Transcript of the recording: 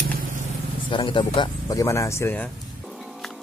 Sekarang kita buka bagaimana hasilnya.